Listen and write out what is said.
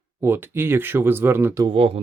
От, і якщо ви звернете увагу